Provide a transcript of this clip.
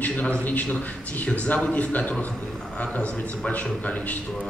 Различных тихих заводей, в которых оказывается большое количество.